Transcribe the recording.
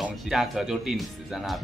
东西，价格就定死在那。